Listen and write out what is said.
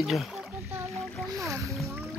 Video. Talaga na.